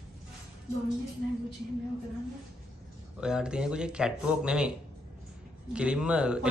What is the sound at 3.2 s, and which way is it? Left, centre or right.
Speech, centre.